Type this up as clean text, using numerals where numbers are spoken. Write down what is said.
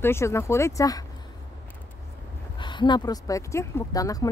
Той, що знаходиться на проспекті Богдана Хмельницького.